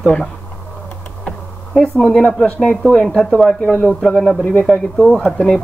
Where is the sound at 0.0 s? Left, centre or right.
Centre.